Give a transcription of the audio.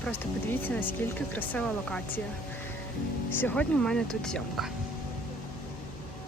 Просто подивіться, наскільки красива локація. Сьогодні у мене тут зйомка.